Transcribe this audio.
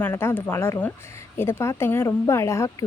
மேலே தான் அது வளரும். இதை பார்த்தீங்கன்னா ரொம்ப அழகாக.